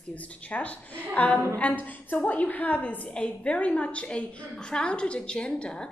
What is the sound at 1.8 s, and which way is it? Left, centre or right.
A woman's voice, left.